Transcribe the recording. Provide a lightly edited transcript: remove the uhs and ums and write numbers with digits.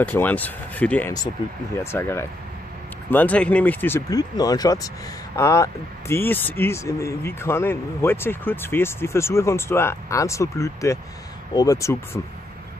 Kleines für die Einzelblütenherzeigerei. Wenn ihr euch nämlich diese Blüten anschaut, das ist, wie kann ich, halt sich kurz fest, ich versuche uns da eine Einzelblüte runterzupfen.